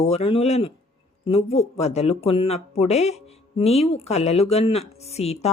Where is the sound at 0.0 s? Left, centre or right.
Left.